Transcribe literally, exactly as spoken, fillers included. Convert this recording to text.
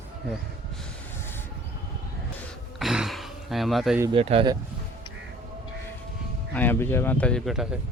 અહીંયા માતાજી બેઠા છે, અહીંયા બીજા માતાજી બેઠા છે.